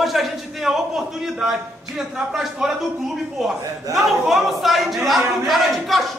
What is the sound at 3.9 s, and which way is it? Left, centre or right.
A man's voice, centre.